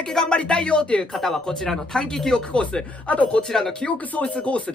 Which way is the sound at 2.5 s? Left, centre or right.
Left.